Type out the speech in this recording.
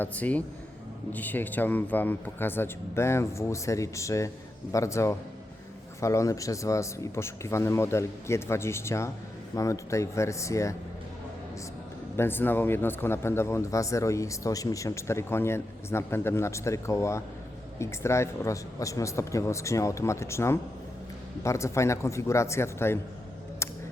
Dzisiaj chciałbym Wam pokazać BMW Serii 3, bardzo chwalony przez Was i poszukiwany model G20. Mamy tutaj wersję z benzynową jednostką napędową 2.0 i 184 konie z napędem na 4 koła xDrive oraz 8-stopniową skrzynią automatyczną. Bardzo fajna konfiguracja tutaj.